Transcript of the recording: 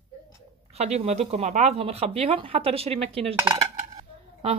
خليهم هذوك مع بعضهم، نخبيهم حتى نشري ماكينة جديدة.